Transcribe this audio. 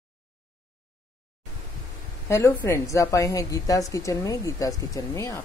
Hello friends, आप आए हैं गीता's किचन में। गीता's किचन में।